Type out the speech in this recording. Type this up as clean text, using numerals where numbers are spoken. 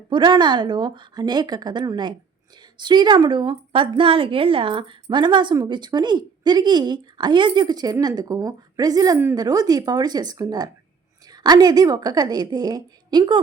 పురాణాలలో అనేక కథలు ఉన్నాయి. శ్రీరాముడు 14 ఏళ్ల వనవాసం ముగించుకొని తిరిగి అయోధ్యకు చేరినందుకు ప్రజలందరూ దీపావళి చేసుకున్నారు అనేది ఒక కథ అయితే, ఇంకో.